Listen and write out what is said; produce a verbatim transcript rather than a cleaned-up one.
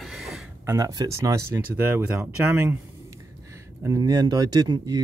And that fits nicely into there without jamming. And in the end, I didn't use